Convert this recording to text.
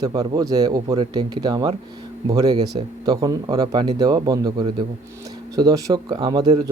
পারবো যে ওপরের ট্যাঙ্কিটা আমার ভরে গেছে, তখন ওরা পানি দেওয়া বন্ধ করে দেব। সো দর্শক, আমাদের।